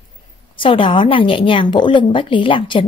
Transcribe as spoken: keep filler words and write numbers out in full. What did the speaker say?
Sau đó nàng nhẹ nhàng vỗ lưng Bách Lý Lạc trấn.